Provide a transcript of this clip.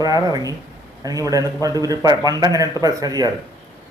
ഇറങ്ങി അല്ലെങ്കിൽ ഇവിടെ എന്നൊക്കെ പറഞ്ഞിട്ട് ഇവർ പണ്ട് അങ്ങനത്തെ പരസ്യം ചെയ്യാറ്.